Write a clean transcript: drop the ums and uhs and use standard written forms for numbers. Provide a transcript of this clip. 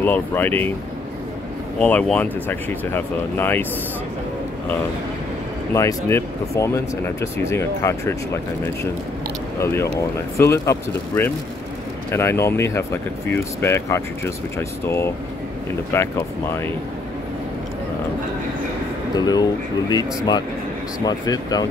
A lot of writing. All I want is actually to have a nice nib performance, and I'm just using a cartridge like I mentioned earlier on. I fill it up to the brim, and I normally have like a few spare cartridges which I store in the back of my the little Lelit SmartFit down